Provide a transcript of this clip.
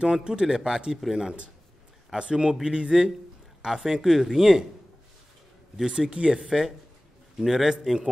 Toutes les parties prenantes à se mobiliser afin que rien de ce qui est fait ne reste.